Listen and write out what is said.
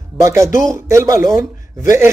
Bakadur, el balón.